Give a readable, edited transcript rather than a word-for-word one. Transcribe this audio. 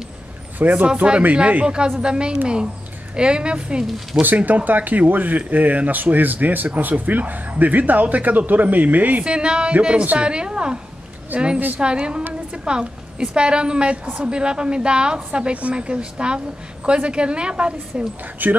Foi a doutora Meimei? Lá por causa da Meimei. Eu e meu filho. Você então está aqui hoje na sua residência com seu filho, devido à alta que a doutora Meimei deu para você. Senão eu ainda estaria lá. Eu ainda estaria no municipal, esperando o médico subir lá para me dar alta, saber como é que eu estava, coisa que ele nem apareceu.